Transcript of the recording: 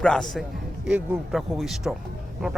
আছে, এই গ্রুপটা খুব স্ট্রং।